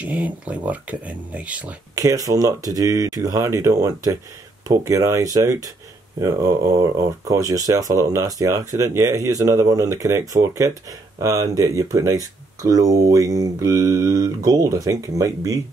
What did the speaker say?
Gently work it in nicely. Careful not to do too hard, you don't want to poke your eyes out or cause yourself a little nasty accident. Yeah, here's another one on the Connect 4 kit, and you put nice glowing gold, I think it might be.